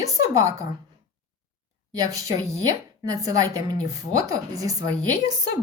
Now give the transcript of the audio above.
Собака? Якщо є, надсилайте мені фото зі своєю собакою.